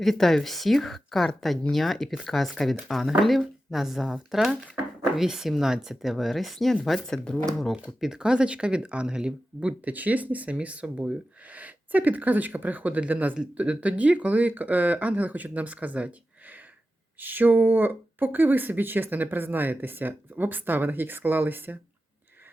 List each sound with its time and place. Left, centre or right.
0.0 s speech: centre
8.0 s speech: centre
9.9 s speech: right